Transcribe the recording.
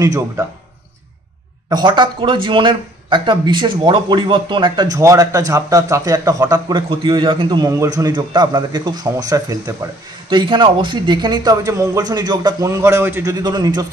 যোগটা হঠাৎ করে জীবনের একটা বিশেষ বড় পরিবর্তন, একটা ঝড়, একটা ঝাপটা, তাতে একটা হঠাৎ করে ক্ষতি হয়ে যাওয়া কিন্তু মঙ্গল শনি যোগটা আপনাদেরকে খুব সমস্যায় ফেলতে পারে। তো এইখানে অবশ্যই দেখে নিতে হবে যে মঙ্গল শনি যোগটা কোন ঘরে হয়েছে। যদি ধরুন নিচস্থ